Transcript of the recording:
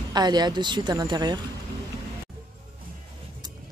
Allez, à de suite à l'intérieur.